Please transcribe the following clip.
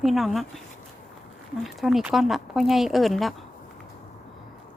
พี่น้องเนาะ อ่ะ เท่านี้ก่อนละ พ่อใหญ่เอิ้นแล้ว